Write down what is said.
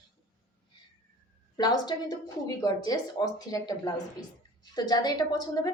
ব্লাউজটা কিন্তু খুবই গর্জিয়াস, অস্থির একটা ব্লাউজ পিস। তো যাদের এটা পছন্দ হবে।